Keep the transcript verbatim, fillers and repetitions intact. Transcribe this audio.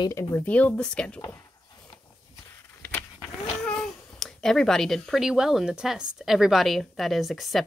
And revealed the schedule. Everybody did pretty well in the test. Everybody, that is, except